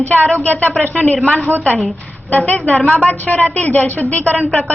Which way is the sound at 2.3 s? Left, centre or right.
Left.